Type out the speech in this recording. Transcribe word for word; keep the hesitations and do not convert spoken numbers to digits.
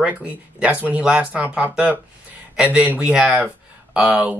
Correctly, that's when he last time popped up. And then we have uh,